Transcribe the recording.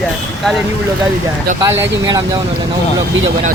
કાલે new blog આવી જાય. તો કાલે હજી મેળામાં જવાનું એટલે નવો બ્લોગ બીજો બનાવશે.